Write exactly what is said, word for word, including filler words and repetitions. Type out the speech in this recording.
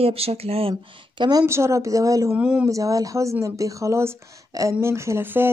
بشكل عام. كمان بشارة بزوال هموم، بزوال حزن، بخلاص من خلافات.